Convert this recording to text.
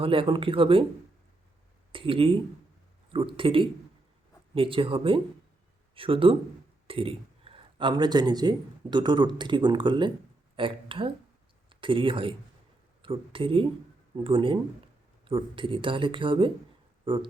তাহলে এখন কি হবে? 3 √3, নিচে হবে শুধু 3। আমরা জানি যে দুটো √3 গুণ করলে একটা 3 হয়। √3 গুণেন √3, তাহলে কী হবে? রুট।